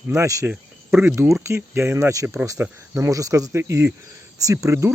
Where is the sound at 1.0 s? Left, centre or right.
Right.